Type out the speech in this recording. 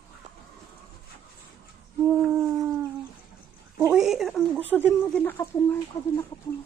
Wow. Oo, eh, ang gusto din mo din nakapungal ka din nakapungal.